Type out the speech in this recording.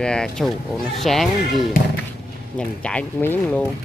Ra xù nó sáng gì nhìn chảy nước miếng luôn.